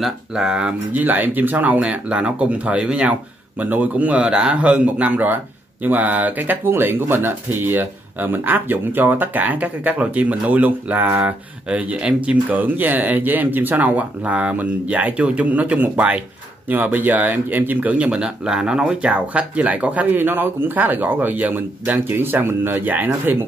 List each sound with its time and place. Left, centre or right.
0.0 s speech: centre
1.0 s speech: right